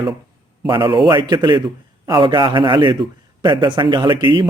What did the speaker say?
మనలో ఐక్యత లేదు, అవగాహన లేదు. పెద్ద సంఘాలకి.